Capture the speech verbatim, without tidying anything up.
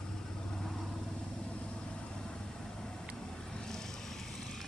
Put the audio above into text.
(no speech)